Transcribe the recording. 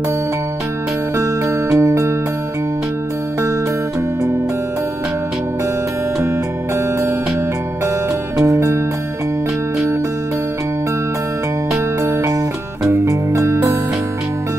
(no speech)